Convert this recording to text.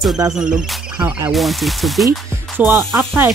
So it doesn't look how I want it to be. So after I